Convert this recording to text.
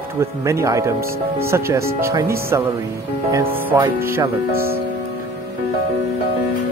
With many items such as Chinese celery and fried shallots.